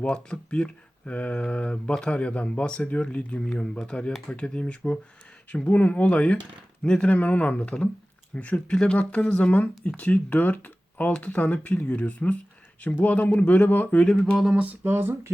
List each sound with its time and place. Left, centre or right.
0.0 s speech: centre; by 14.0 s left
14.0 s speech: left
14.5 s a sound: right
14.8 s speech: right